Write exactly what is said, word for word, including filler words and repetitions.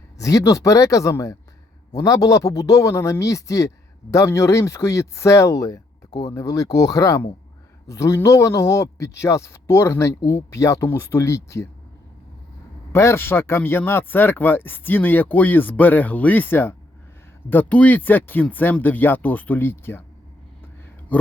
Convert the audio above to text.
Згідно з переказами, вона була побудована на місці давньоримської целли, такого невеликого храму, зруйнованого під час вторгнень у п'ятому столітті. Перша кам'яна церква, стіни якої збереглися, датується кінцем дев'ятого століття.